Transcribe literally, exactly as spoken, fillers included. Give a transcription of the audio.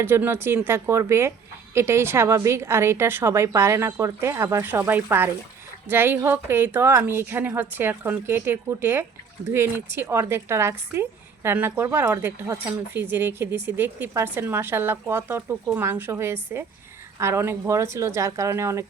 জন্য চিন্তা করবে, এটাই স্বাভাবিক। আর এটা সবাই পারে না করতে, আবার সবাই পারে। যাই হোক, এই তো আমি এখানে হচ্ছে এখন কেটে কুটে ধুয়ে নিচ্ছি, অর্ধেকটা রাখছি রান্না করবো, আর অর্ধেকটা হচ্ছে আমি ফ্রিজে রেখে দিছি। দেখতেই পারছেন মাশাআল্লাহ কতটুকু মাংস হয়েছে, আর অনেক বড় ছিল যার কারণে অনেক।